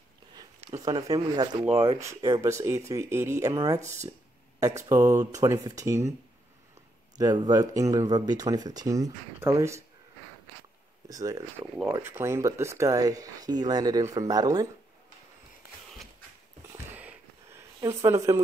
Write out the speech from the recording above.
In front of him, we have the large Airbus A380 Emirates Expo 2015, the England Rugby 2015 colors. This is a large plane, but this guy, he landed in from Madeline. In front of him,